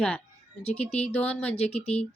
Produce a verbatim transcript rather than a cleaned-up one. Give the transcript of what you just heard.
चार म्हणजे किती? दोन म्हणजे किती?